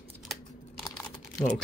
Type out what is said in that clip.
Little